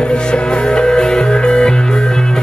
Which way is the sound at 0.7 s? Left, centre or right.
Centre.